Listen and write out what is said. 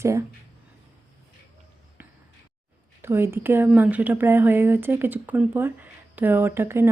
তো এদিকে মাংসটা প্রায় হয়ে গেছে কিছুক্ষণ পর, তো ওটাকে।